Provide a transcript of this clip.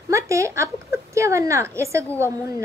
ಮತ್ತೆ ಅಪಕೃತ್ಯವನ್ನ ಎಸಗುವ ಮುನ್ನ.